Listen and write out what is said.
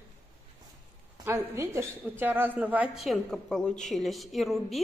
А видишь, у тебя разного оттенка получились. И рубин.